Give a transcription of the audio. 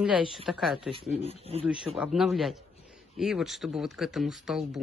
Земля еще такая, то есть буду еще обновлять. И вот чтобы вот к этому столбу.